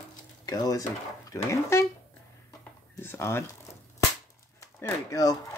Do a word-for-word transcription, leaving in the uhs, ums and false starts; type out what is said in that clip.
Go. Is it doing anything? This is odd. There we go.